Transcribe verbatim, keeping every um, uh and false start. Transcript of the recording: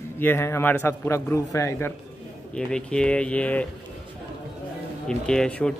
ये है हमारे साथ पूरा ग्रुप है इधर। ये देखिए, ये इनके शूट।